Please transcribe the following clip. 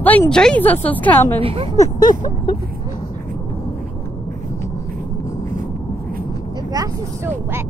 I think Jesus is coming. The grass is so wet.